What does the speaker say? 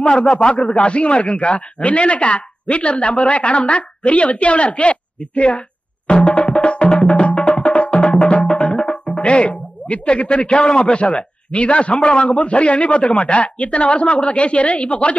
சும்மா இருந்தா பாக்குறதுக்கு அசிங்கமா இருக்குங்கக்கா. என்ன என்னக்கா, வீட்டுல இருந்த 50 ரூபாய் காணோம்னா பெரிய வித்தியாவில இருக்கு. வித்தையா? டேய், வித்த கித்தன்னு கேவலமா பேசாத. நீ தான் சம்பளம் வாங்கும் போது சரியா எண்ணி பாத்துக்க மாட்ட. இத்தனை வருஷமா கொடுத்த கேசியர் இப்ப குறைச்சு.